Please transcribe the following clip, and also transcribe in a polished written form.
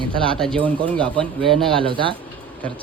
चला, आता जेवण करून घेऊ आपण, वेळ न घालवता. तर.